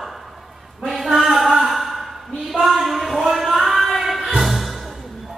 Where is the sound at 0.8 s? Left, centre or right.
Centre.